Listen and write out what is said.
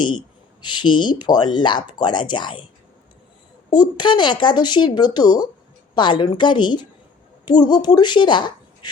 সেই ফল লাভ করা যায়। উত্থান একাদশীর ব্রত পালনকারীর পূর্বপুরুষেরা।